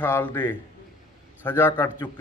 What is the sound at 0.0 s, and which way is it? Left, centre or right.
A man's voice, centre.